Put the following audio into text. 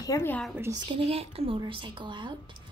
Here we are. We're just gonna get a motorcycle out.